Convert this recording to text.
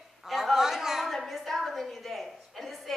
And you don't want to miss out on any of that. And it said.